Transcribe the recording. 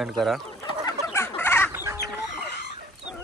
करा.